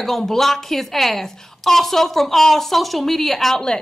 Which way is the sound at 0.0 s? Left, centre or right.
Centre.